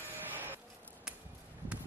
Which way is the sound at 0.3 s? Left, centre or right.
Right.